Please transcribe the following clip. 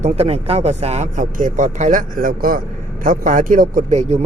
ตรงตำแหน่ง9กับ3โอเคปลอดภัยแล้วเราก็เท้าขวาที่เรากดเบรกอยู่